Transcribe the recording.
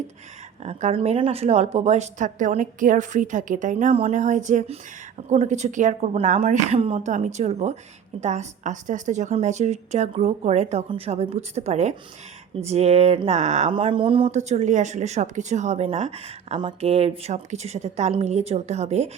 কারণ মেয়েরা না আসলে অল্প বয়স থাকতে অনেক কেয়ার ফ্রি থাকে, তাই না? মনে হয় যে কোনো কিছু কেয়ার করবো না, আমার মতো আমি চলবো। কিন্তু আস্তে আস্তে যখন ম্যাচুরিটিটা গ্রো করে তখন সবাই বুঝতে পারে যে না, আমার মন মতো চললেই আসলে সব কিছু হবে না, আমাকে সব কিছুর সাথে তাল মিলিয়ে চলতে হবে।